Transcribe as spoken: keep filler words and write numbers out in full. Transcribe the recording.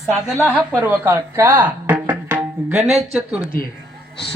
साधला हा पर्वकाळ का? गणेश चतुर्थी.